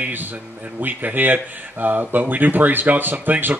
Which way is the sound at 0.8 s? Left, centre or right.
Right.